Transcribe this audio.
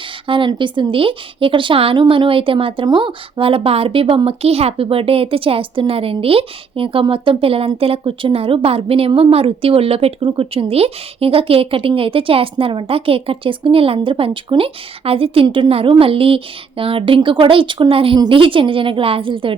అని అనిపిస్తుంది. ఇక్కడ షాను మను అయితే మాత్రము వాళ్ళ బార్బీ బొమ్మకి హ్యాపీ బర్త్డే అయితే చేస్తున్నారండి. ఇంకా మొత్తం పిల్లలంతా ఇలా కూర్చున్నారు. బార్బీనేమో మా రుతి ఒళ్ళో పెట్టుకుని కూర్చుంది. ఇంకా కేక్ కటింగ్ అయితే చేస్తున్నారు అనమాట. కేక్ కట్ చేసుకుని వీళ్ళందరూ పంచుకుని అది తింటున్నారు. మళ్ళీ డ్రింక్ కూడా ఇచ్చుకున్నారండి చిన్న చిన్న గ్లాసులతో.